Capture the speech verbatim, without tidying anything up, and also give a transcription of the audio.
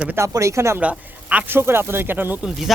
তারপরে এখানে আমরা আটশো করে আপনাদেরকে একটা নতুন ডিজাইন।